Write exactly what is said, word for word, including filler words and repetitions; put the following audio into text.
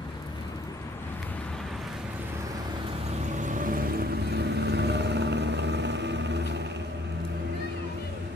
(no speech)